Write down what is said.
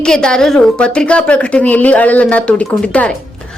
ಠೇಕೆದಾರರು ಪತ್ರಿಕಾ ಪ್ರಕಟಣೆಯಲ್ಲಿ ಅಳಲನ್ನ ತೋಡಿಕೊಂಡಿದ್ದಾರೆ.